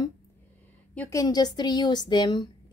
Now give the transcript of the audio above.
You can just reuse them.